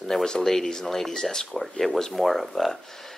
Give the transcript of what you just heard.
And there was a ladies and ladies escort. It was more of a